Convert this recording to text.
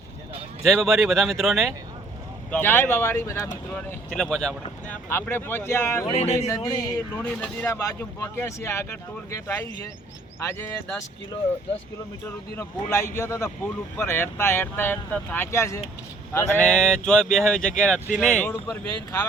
જય બાબારી બધા મિત્રોને. તો જય બાબારી બધા મિત્રોને. કેટલા પહોંચ્યા આપણે? આપણે પહોંચ્યા લુણી નદી, લુણી નદીના બાજુ પહોંચ્યા છીએ. આગળ ટોલ ગેટ આવ્યું છે. આજે 10 કિલોમીટર સુધીનો પુલ આવી ગયો હતો, તો પુલ ઉપર હેરતા હેરતા હેરતા થાક્યા છે. અને ચોય બે જગ્યા હતી નહીં. રોડ ઉપર બેહીને ખાવા.